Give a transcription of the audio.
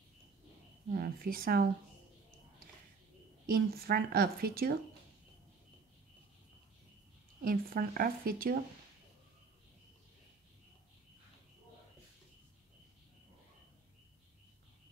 Phía sau. In front of phía trước. In front of phía trước.